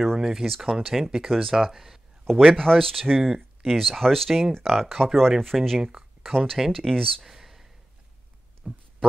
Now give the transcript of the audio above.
To remove his content because a web host who is hosting copyright infringing content is